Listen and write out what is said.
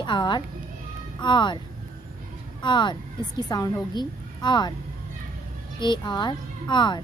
R R R, इसकी sound होगी are, AR R.